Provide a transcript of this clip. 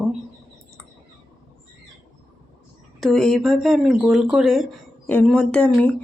তো এইভাবে আমি গোল করে এর মধ্যে আমি